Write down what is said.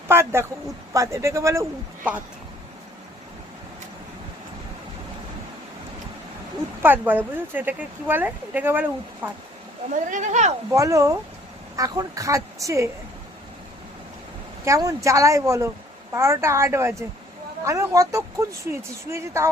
উৎপাত দেখো, উৎপাত, এটাকে বলে উৎপাত, উৎপাত বলে, বুঝেছো? এটাকে কি বলে? এটাকে বলে উৎপাত। বলো, এখন খাচ্ছে, কেমন জ্বালায় বলো। 12টা 8 বাজে, আমি কতক্ষণ শুয়েছি, শুয়েছি তাও।